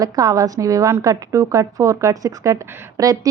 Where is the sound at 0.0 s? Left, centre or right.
Right.